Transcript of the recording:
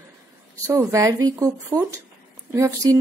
So where we cook food, you have seen.